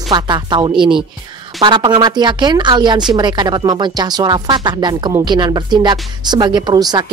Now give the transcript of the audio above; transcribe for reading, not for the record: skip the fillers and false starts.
Fatah tahun ini. Para pengamat yakin aliansi mereka dapat memecah suara Fatah dan kemungkinan bertindak sebagai perusak.